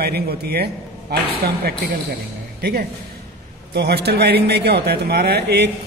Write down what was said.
Wiring होती है, आज उसका हम प्रैक्टिकल करेंगे, ठीक है। तो हॉस्टल वायरिंग में क्या होता है, तुम्हारा एक